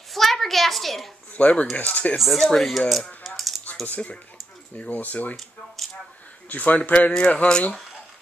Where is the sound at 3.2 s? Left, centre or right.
Centre.